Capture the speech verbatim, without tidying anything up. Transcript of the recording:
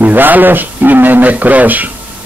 Ιδάλλως είμαι νεκρός.